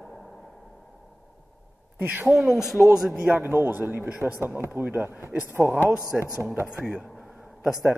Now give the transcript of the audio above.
Die schonungslose Diagnose, liebe Schwestern und Brüder, ist Voraussetzung dafür, dass der